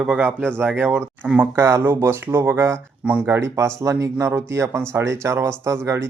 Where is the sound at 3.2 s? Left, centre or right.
Right.